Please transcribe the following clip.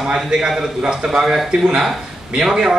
සමාජ දෙක අතර දුරස්ථභාවයක් තිබුණා. මේ වගේ.